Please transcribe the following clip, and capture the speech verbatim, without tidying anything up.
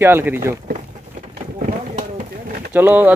ख्याल करी जो। चलो।